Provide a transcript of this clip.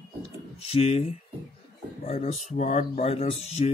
J minus 1 minus J.